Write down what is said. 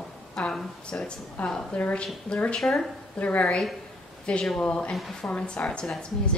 So it's literature, literary, visual, and performance art. So that's music.